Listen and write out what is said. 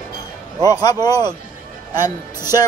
Oh, bro, and to share.